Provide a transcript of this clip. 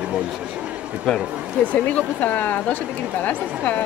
Την πόλη σας. Υπέροχο. Και σε λίγο που θα δώσετε και την παράσταση θα